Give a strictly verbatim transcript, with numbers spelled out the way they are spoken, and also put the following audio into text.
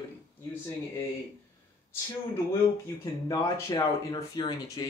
Using a tuned loop, you can notch out interfering adjacent.